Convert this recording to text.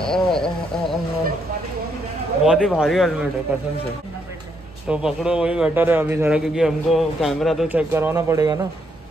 बहुत ही भारी हेलमेट है कसम से। तो पकड़ो, वही बेटर है अभी ज़रा, क्योंकि हमको कैमरा तो चेक करवाना पड़ेगा ना।